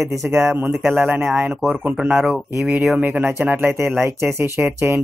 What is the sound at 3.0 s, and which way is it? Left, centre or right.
Speech, right.